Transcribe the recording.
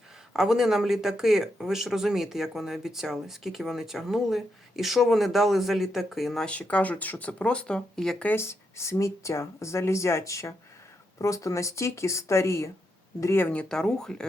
А вони нам літаки, ви ж розумієте, як вони обіцяли, скільки вони тягнули і що вони дали за літаки. Наші кажуть, що це просто якесь сміття, залізяччя. Просто настільки старі, древні та.